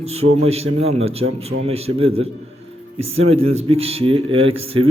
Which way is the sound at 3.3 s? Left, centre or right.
Right.